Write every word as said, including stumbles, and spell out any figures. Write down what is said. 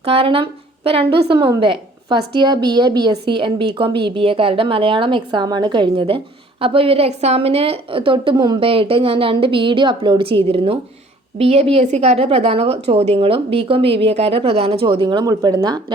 കാരണം ഇപ്പോൾ രണ്ട് ദിവസം മുമ്പേ first year B A B S C and B com B B എക്കാരുടെ Malayalam എക്സാമാണ് കഴിഞ്ഞത്. അപ്പോൾ ഇവരുടെ എക്സാമിന് തൊട്ട് മുമ്പേ ആയിട്ട് ഞാൻ രണ്ട് വീഡിയോ അപ്ലോഡ് ചെയ്തിരുന്നു. B A B S സിക്കാരുടെ പ്രധാന ചോദ്യങ്ങളും B com B B എക്കാരുടെ പ്രധാന ചോദ്യങ്ങളും ഉൾപ്പെടുന്ന.